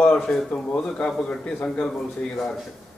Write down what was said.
கும்பாபிஷேகத்தும் போது காப்பு கட்டி சங்கல்பம் செய்கிறார்கள்.